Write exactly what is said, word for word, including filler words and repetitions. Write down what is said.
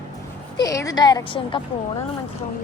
ഇത് ഏത് ഡയറക്ഷനൊക്കെ പോണെന്ന് മനസ്സിലാവുന്നില്ല.